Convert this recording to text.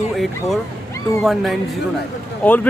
28421909। और भी।